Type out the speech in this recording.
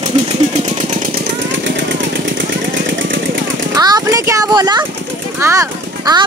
आपने क्या बोला? आप।